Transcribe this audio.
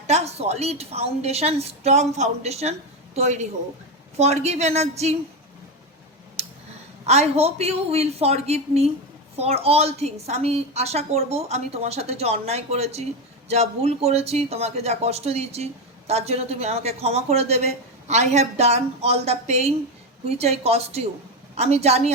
একটা solid foundation, strong foundation তৈরি হোক। Forgive energy. I hope you will forgive me for all things. আমি আশা করব আমি তোমার সাথে যে অন্যায় করেছি, যা ভুল করেছি, তোমাকে যা কষ্ট দিয়েছি, তার জন্য তুমি আমাকে ক্ষমা করে দেবে। I have done all the pain which I caused you. আমি জানি।